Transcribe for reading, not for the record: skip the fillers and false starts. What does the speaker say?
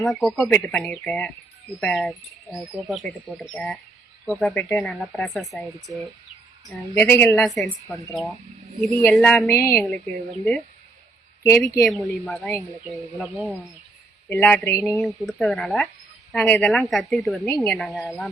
Kho kho bed பண்ணியிருக்கேன். இப்போ cocoa bed போட்டிருக்கேன். கோகோ பெட்டு நல்லா ப்ராசஸ் ஆகிடுச்சு. விதைகள்லாம் சேல்ஸ் பண்ணுறோம். இது எல்லாமே எங்களுக்கு வந்து கேவிகே மூலியமாக தான் எங்களுக்கு இவ்வளவும் எல்லா ட்ரைனிங்கும் கொடுத்ததுனால நாங்கள் இதெல்லாம் கற்றுக்கிட்டு வந்து இங்கே நாங்கள் எல்லாம்.